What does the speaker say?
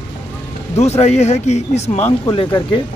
दूसरा ये है कि इस मांग को लेकर के